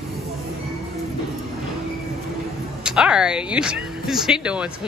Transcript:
All right, you she doing too